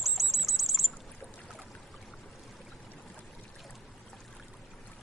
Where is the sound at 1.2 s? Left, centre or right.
Right.